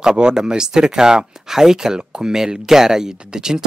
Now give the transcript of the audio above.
Qabo dhammaystirka haykal ku meel gaara iyo dadejinta.